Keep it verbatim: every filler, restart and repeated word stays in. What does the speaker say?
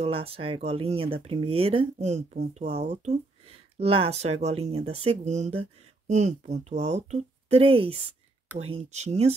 Eu laço a argolinha da primeira, um ponto alto, laço a argolinha da segunda, um ponto alto, três correntinhas.